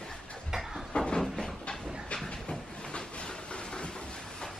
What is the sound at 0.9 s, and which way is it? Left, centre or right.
Cupboard open or close, left.